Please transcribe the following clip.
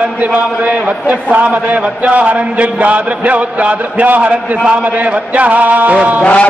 हरन्ति वामदेवत्यः सामदेवत्यो हरन्त्युद्गातृभ्यो उद्गातृभ्यो हरन्ति सामदेवत्यः।